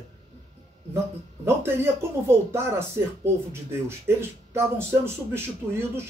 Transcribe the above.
Não teria como voltar a ser povo de Deus. Eles estavam sendo substituídos.